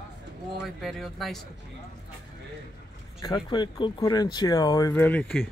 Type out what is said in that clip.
U ovaj period najskuplji. Kakva je konkurencija ovi veliki?